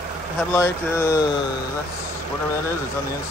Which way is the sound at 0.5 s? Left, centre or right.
Centre.